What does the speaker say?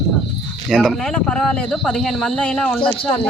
ఎవరినైనా పర్వాలేదు, 15 మంది అయినా ఉండొచ్చు.